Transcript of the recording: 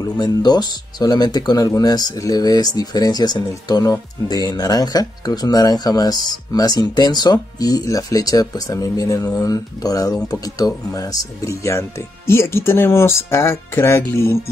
Volumen 2, solamente con algunas leves diferencias en el tono de naranja. Creo que es un naranja más intenso y la flecha pues también viene en un dorado un poquito más brillante. Y aquí tenemos a Kraglin.